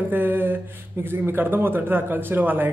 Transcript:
వెళ్తే మీకు అర్థమవుతుంది ఆ కల్చర్ వాళ్ళ.